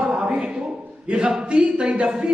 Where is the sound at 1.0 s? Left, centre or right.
Right.